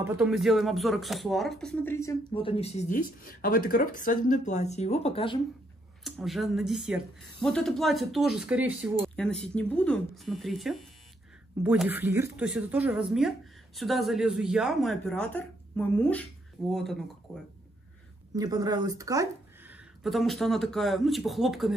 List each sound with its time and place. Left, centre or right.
0.0 s speech: centre; by 5.4 s left
6.0 s speech: centre
18.3 s speech: centre